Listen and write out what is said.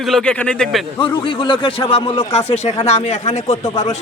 এগুলোকে এখানেই দেখবেন। রুগীগুলোকে সেবামূলক কাছে সেখানে আমি এখানে করতে পারবো।